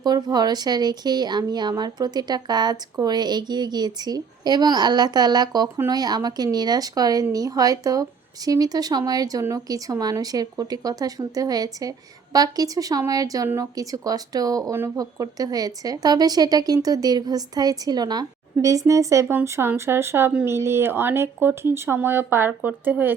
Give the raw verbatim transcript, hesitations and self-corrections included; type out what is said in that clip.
উপর ভরসা রেখেই আমি আমার প্রতিটা কাজ করে এগিয়ে গিয়েছি এবং আল্লাহ তাআলা কখনোই আমাকে নিরাশ করেননি। হয়তো সীমিত সময়ের জন্য কিছু মানুষের কোটি কথা শুনতে হয়েছে বা কিছু সময়ের জন্য কিছু কষ্ট অনুভব করতে হয়েছে, তবে সেটা কিন্তু দীর্ঘস্থায়ী ছিল না। বিজনেস এবং সংসার সব মিলিয়ে অনেক কঠিন সময়ও পার করতে হয়েছে।